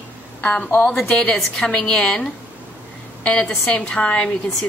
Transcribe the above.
All the data is coming in, and at the same time you can see